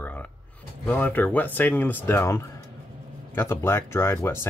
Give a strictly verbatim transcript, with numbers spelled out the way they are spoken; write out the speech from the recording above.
On it. Well, after wet sanding this down, got the black dried wet sand.